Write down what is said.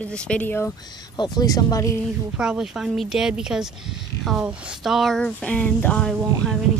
This video. Hopefully somebody will probably find me dead because I'll starve and I won't have any.